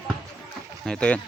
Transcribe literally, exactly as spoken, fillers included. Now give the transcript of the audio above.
Ito yun.